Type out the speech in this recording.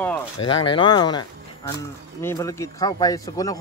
ไปทางไหนเนาะน่ะ อันมีภารกิจเข้าไปสกลนค